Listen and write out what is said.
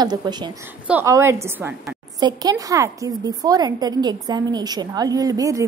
Of the question. So avoid this one. Second hack is, before entering examination hall, you will be